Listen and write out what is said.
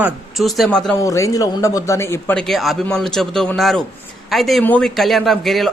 చూస్తే మాత్రం ఓ రేంజ్లో ఉండబోతుందని ఇప్పటికే అభిమానులు చెబుతూ ఉన్నారు. అయితే ఈ మూవీ కళ్యాణ్ రామ్ కెరీర్లో